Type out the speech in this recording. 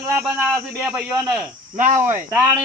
બનાવે છે બે ભાઈઓને. ના હોય. તાણ.